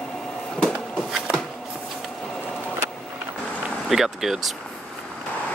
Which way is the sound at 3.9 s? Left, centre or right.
Centre.